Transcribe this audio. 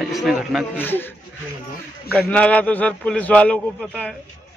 जिसने घटना की? घटना का तो सर पुलिस वालों को पता है।